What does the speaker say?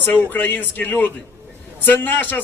Це українські люди. Це наша.